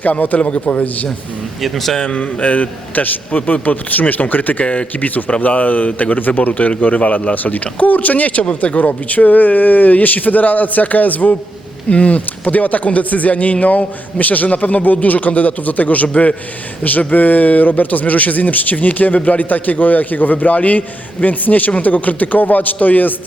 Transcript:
O tyle mogę powiedzieć. Nie? Jednym słowem też podtrzymujesz tą krytykę kibiców, prawda, tego wyboru tego rywala dla Soldicza. Kurczę, nie chciałbym tego robić. Jeśli Federacja KSW podjęła taką decyzję, a nie inną, myślę, że na pewno było dużo kandydatów do tego, żeby Roberto zmierzył się z innym przeciwnikiem, wybrali takiego, jakiego wybrali, więc nie chciałbym tego krytykować. To jest